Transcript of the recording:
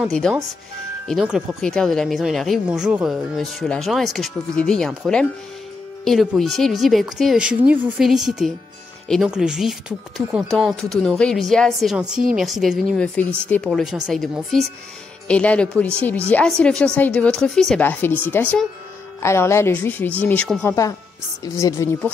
Des danses. Et donc le propriétaire de la maison, il arrive, bonjour monsieur l'agent, est-ce que je peux vous aider, il y a un problème? Et le policier, il lui dit, bah écoutez, je suis venu vous féliciter. Et donc le juif, tout, tout content, tout honoré, il lui dit, ah c'est gentil, merci d'être venu me féliciter pour le fiançailles de mon fils. Et là le policier, il lui dit, ah c'est le fiançailles de votre fils, eh bah félicitations. Alors là le juif lui dit, mais je comprends pas, vous êtes venu pour